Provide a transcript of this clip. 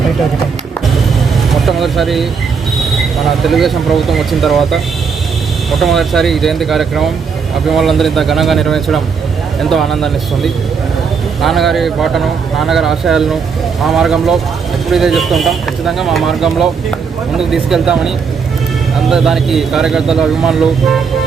మొట్టమొదటిసారి మన తెలుగుదేశం ప్రభుత్వం వచ్చిన తర్వాత మొట్టమొదటిసారి ఈ జయంతి కార్యక్రమం అభిమానులందరూ ఇంత ఘనంగా నిర్వహించడం ఎంతో ఆనందాన్ని ఇస్తుంది. నాన్నగారి బాటను, నాన్నగారి ఆశయాలను మా మార్గంలో ఎప్పుడు ఇదే చెప్తుంటాం. ఖచ్చితంగా మా మార్గంలో ముందుకు తీసుకెళ్తామని అందరు దానికి కార్యకర్తలు, అభిమానులు.